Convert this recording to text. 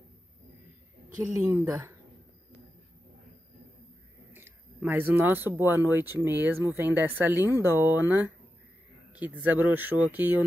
Que linda! Mas o nosso boa noite mesmo vem dessa lindona que desabrochou aqui. Eu